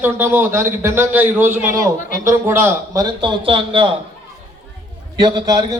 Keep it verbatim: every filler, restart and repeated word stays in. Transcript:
ఉంటామో దానికి భిన్నంగా ఈ రోజు మనం అందరం కూడా మరింత ఉత్సాహంగా ఈ యొక్క కార్యక్రమం.